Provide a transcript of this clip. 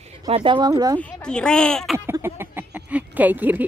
Mata Blong. Kire. Kayak kiri.